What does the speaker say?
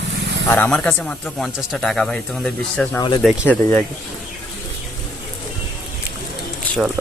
আর আমার কাছে মাত্র 50টা টাকা ভাই, তোমাদের বিশ্বাস না হলে দেখিয়ে দিই আগে। চলো।